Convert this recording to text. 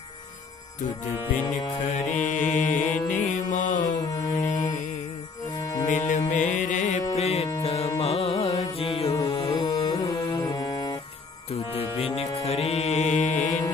तुध बिन खरी निमाणी। मिल मेरे प्रीतमा जियो, तुध बिन खरी।